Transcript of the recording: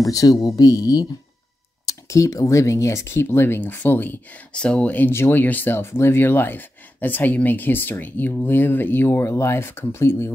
Number two will be keep living. Yes, keep living fully. So enjoy yourself. Live your life. That's how you make history. You live your life completely.